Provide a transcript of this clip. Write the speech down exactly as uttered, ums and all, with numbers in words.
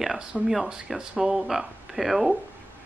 Som jag ska svara på.